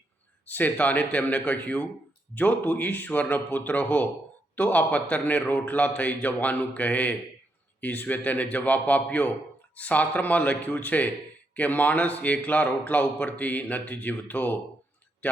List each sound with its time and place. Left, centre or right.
0.4 s a man's voice: left